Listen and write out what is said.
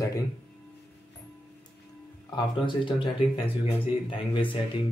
Setting. After system setting, friends, you can see language setting,